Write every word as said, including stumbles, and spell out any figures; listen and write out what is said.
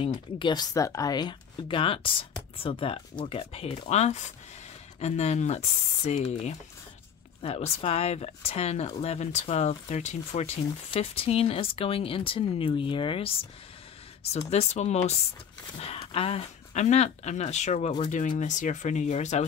Gifts that I got, so that will get paid off. And then let's see, that was five, ten, eleven, twelve, thirteen, fourteen, fifteen is going into New Year's. So this will most, uh, I'm not, I'm not sure what we're doing this year for New Year's. I was